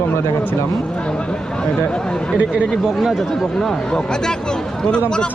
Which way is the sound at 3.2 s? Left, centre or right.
Centre.